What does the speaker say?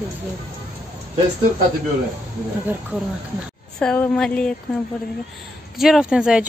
Тестер қати биёрем. Агар кор накунам. Салом алейкум, бори дига. Куҷо рафтен, Зайҷон?